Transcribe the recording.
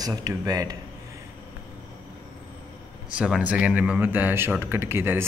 Microsoft Word. So once again, remember the shortcut key, that is